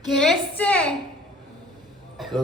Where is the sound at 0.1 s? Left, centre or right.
Centre.